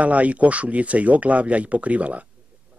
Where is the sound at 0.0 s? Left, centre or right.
Right.